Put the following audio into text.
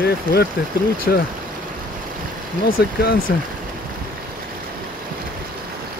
Qué fuerte trucha. No se cansa.